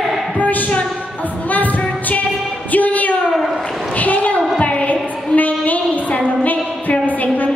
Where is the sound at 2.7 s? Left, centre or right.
Left.